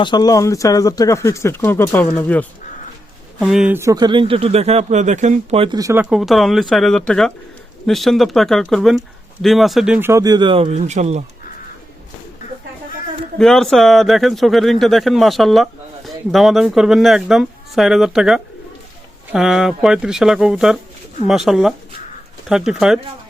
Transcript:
মাশাল্লাহ, অনলি 4000 টাকা ফিক্সড, কোনো কথা হবে না ভিউয়ার্স। আমি চোখের রিংটা একটু দেখাই, আপনারা দেখেন। 35 লাখ কবুতর অনলি 4000 টাকা, নিঃসন্দেহে আপনারা কালেক্ট করবেন। ডিম আছে, ডিম সহ দিয়ে দেওয়া হবে ইনশাল্লাহ। ভিউয়ার্স, দেখেন চোখের রিংটা দেখেন, মাশাল্লাহ, দামাদামি করবেন না, একদম 4000 টাকা। 35 লাখ কবুতর, মাশাল্লাহ, 35।